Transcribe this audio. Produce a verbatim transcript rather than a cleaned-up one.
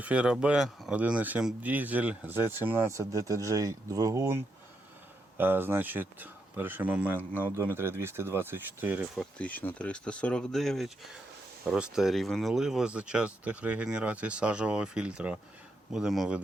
Зафіра Б, один і сім дизель, Z сімнадцять D T J двигун. А, значить, перший момент на одометрі двісті двадцять чотири, фактично триста сорок дев'ять. Росте рівень оливи за частих регенерацій сажового фільтра. Будемо.